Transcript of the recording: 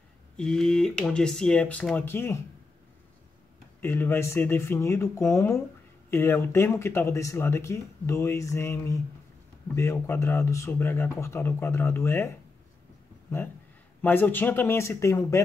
E onde esse epsilon aqui, ele vai ser definido como, ele é o termo que estava desse lado aqui, 2mb ao quadrado sobre h cortado ao quadrado E, né? Mas eu tinha também esse termo.